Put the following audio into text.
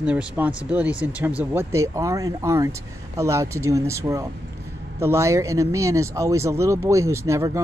And their responsibilities in terms of what they are and aren't allowed to do in this world. The liar in a man is always a little boy who's never grown.